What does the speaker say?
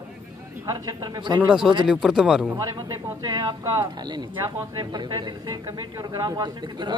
हर क्षेत्र में सोनूड़ा सोच ली ऊपर तो मारूंगा। हमारे मध्य पहुंचे हैं, आपका यहाँ पहुंचने पर तहे दिल से कमेटी और ग्रामवासियों की तरफ।